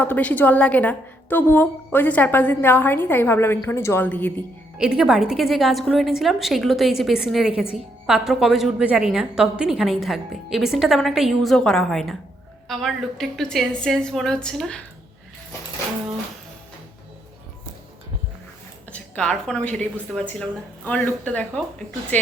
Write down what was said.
অত বেশি জল লাগে না, তবুও ওই যে 4-5 দিন দেওয়া হয়নি, তাই ভাবলাম একটুখানি জল দিয়ে দিই। এদিকে বাড়ি থেকে যে গাছগুলো এনেছিলাম সেগুলো তো এই যে বেসিনে রেখেছি, পাত্র কবে জুটবে জানি না, ততদিন এখানেই থাকবে। এই বেসিনটা তেমন একটা ইউজও করা হয় না। আমার লুকটা একটু চেঞ্জ চেঞ্জ মনে হচ্ছে না? আচ্ছা, কার ফোন আমি সেটাই বুঝতে পারছিলাম না। আমার লুকটা দেখো একটু।